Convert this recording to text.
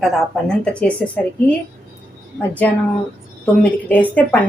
ఆ పని అంతా చేసేసరికి మధ్యాహ్నం 9కి లేస్తే.